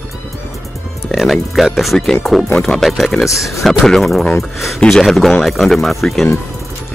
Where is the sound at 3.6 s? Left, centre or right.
Centre.